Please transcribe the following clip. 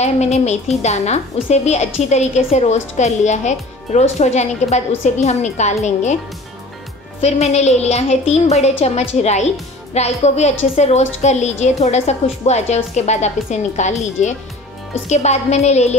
है मैंने मेथी दाना, उसे भी अच्छी तरीके से रोस्ट कर लिया है। रोस्ट हो जाने के बाद उसे भी हम निकाल लेंगे। फिर मैंने ले लिया है 3 बड़े चम्मच राई। राई को भी अच्छे से रोस्ट कर लीजिए, थोड़ा सा खुशबू आ जाए उसके बाद आप इसे निकाल लीजिए। उसके बाद मैंने ले लिया।